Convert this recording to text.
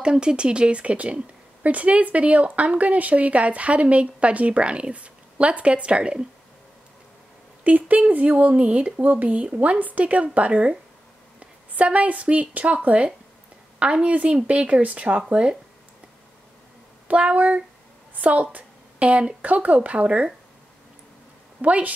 Welcome to TJ's Kitchen. For today's video, I'm going to show you guys how to make fudgy brownies. Let's get started. The things you will need will be 1 stick of butter, semi-sweet chocolate, I'm using Baker's chocolate, flour, salt, and cocoa powder, white